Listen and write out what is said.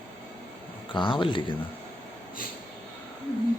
കാവലിരിക്കുന്നു.